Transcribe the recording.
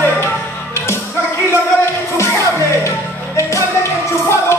Tranquilo, no le echo un cable. El cable enchufado.